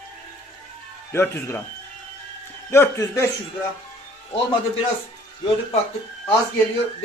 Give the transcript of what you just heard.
400 gram. 400-500 gram. Olmadı biraz gördük baktık az geliyor.